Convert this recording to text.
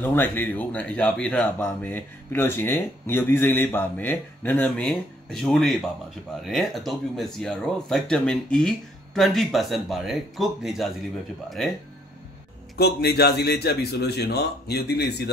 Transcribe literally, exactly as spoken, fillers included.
လုံးလိုက်ကလေးတွေကိုအရာပေးထားတာပါမယ်။ပြီးလို့ရှိရင်ငရုတ်သီးစိမ်းလေးပါမယ်။နံနံမင်အယိုးလေးပါမှာဖြစ်ပါတယ်။အသုံးပြုမဲ့ဆီကတော့ vitamin E နှစ်ဆယ်ရာခိုင်နှုန်းပါတယ်။ Cook နေကြာဆီလေးပဲဖြစ်ပါတယ်။ Cook နေကြာဆီလေးကျက်ပြီဆိုလို့ရှိရင်တော့ငရုတ်သီးလေးစီ။